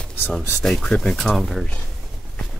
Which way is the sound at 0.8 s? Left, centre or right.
Centre.